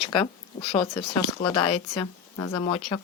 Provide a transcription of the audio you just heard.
У що це все складається на замочок.